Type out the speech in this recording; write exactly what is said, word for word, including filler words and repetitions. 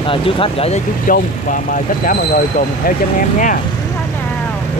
À, trước hết gửi tới chú Trung và mời tất cả mọi người cùng theo chân em nha. Như thế nào?